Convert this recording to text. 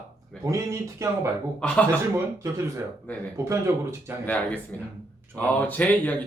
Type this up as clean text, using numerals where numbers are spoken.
네. 본인이 특이한 거 말고 제 질문 기억해 주세요. 네네. 보편적으로 직장에서. 네, 알겠습니다. 좋아요. 제 이야기.